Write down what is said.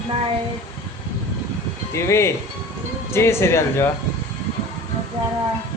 Night. TV ચી serial જો? નજારા.